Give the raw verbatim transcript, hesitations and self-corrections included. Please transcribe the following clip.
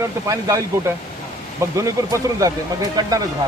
तर पाणी जाईल कुठं? मग दोन्हीकडे पसरून जाते, मग हे कडणारच घाण.